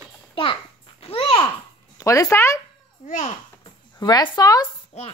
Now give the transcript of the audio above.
Yeah. Red. What is that? Red. Red sauce? Yeah.